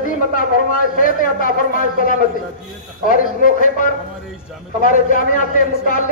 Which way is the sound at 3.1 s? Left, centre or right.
Left.